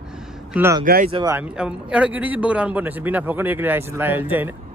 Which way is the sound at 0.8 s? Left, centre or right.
Right.